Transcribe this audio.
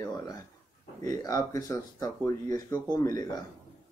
वाला है। ये आपके संस्था को GSK को मिलेगा।